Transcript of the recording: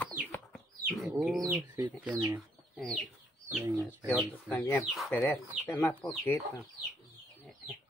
Sí tiene. Bien Este otro también, pero este es más poquito.